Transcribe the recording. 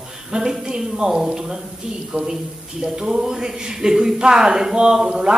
ma mette in moto un antico ventilatore le cui pale muovono.